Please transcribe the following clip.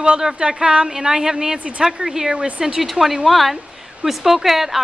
Weldorf.com, and I have Nancy Tucker here with Century 21, who spoke at